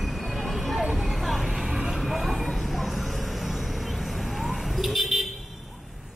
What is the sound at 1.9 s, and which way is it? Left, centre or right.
Vehicle, centre.